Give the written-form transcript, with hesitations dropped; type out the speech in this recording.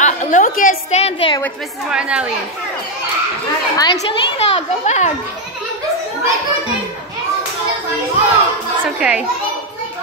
Lucas, stand there with Mrs. Martinelli. Angelina, go back. It's okay.